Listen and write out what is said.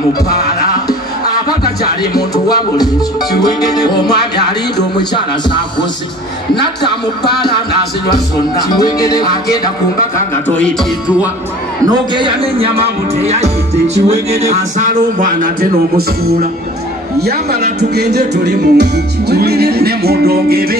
Mupaala aba takyali muntu wa bulijjo. Omwami alinda omukyala zaakoze, nadda mu bbaala n'azinywa zonna, agenda ku mbaga nga toyitiddwa, n'ogeya n'ennyama mbu teyayidde, azaala omwana ate n'omusuula. Yambala tugende, tuli mu nkuki ne mu ndongo.